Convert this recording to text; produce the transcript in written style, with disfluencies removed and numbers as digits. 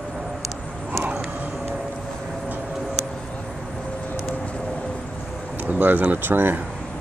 Everybody's in a trance.